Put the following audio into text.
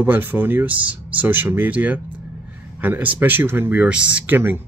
Mobile phone use, social media, and especially when we are skimming.